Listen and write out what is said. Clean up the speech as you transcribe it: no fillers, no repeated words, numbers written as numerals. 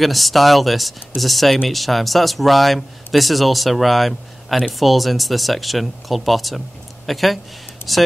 Going to style this is the same each time. So that's rime, this is also rime, and it falls into the section called bottom. Okay, so